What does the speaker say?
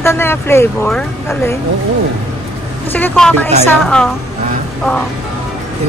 Ito na yung flavor. Galing. Oo. Sige, kuha ka isa. Oh. Ha? Oh.